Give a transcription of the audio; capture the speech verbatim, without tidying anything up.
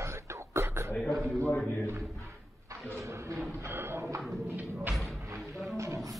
Ach du Kacke.